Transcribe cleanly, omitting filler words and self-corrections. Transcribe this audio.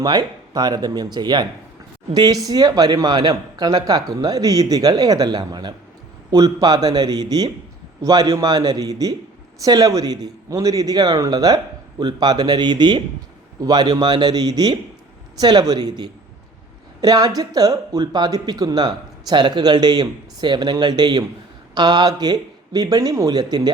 താരതമ്യം ചെയ്യാൻ. ദേശീയ വരുമാനം കണക്കാക്കുന്ന രീതികൾ ഏതെല്ലാമാണ്? ഉൽപാദന രീതി, വരുമാന രീതി, ചെലവ് രീതി. മൂന്ന് രീതികളാണുള്ളത്. ഉൽപാദന രീതി, വരുമാന രീതി, ചെലവ് രീതി. രാജ്യത്ത് ഉൽപ്പാദിപ്പിക്കുന്ന ചരക്കുകളുടെയും സേവനങ്ങളുടെയും ആകെ വിപണി മൂല്യത്തിന്റെ